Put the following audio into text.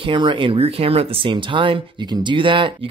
Camera and rear camera at the same time, you can do that. You